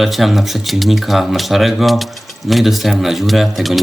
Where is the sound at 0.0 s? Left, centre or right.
Centre.